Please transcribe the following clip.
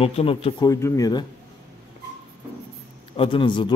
Nokta nokta koyduğum yere adınızı,